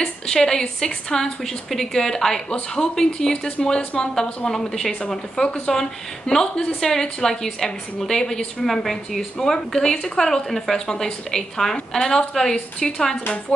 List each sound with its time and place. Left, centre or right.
0.0 s a woman's voice: centre
13.5 s music: left